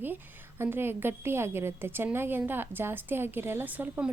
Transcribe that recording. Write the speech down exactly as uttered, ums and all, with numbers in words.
ಅಂದರೆ ಗಟ್ಟಿಯಾಗಿರುತ್ತೆ. ಚೆನ್ನಾಗಿ ಅಂದರೆ ಜಾಸ್ತಿ ಆಗಿರಲ್ಲ, ಸ್ವಲ್ಪ.